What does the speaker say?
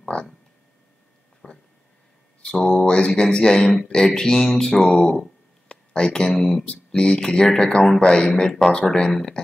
Month. So as you can see, I am 18, so I can simply create account by email, password and